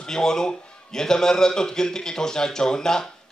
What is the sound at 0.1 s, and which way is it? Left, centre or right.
A man's voice, centre.